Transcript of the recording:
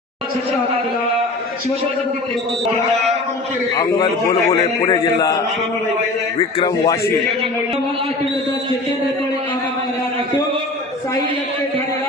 अंगद बुलबुले, पुणे जिल्हा, विक्रम वाशी. विरुद्ध चेतन रेपाळे, अहमदनगर. साई लटके, ठाणे.